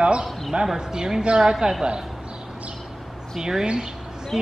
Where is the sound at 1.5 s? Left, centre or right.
Centre.